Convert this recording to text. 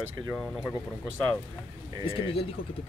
Es que yo no juego por un costado. Es que Miguel dijo que te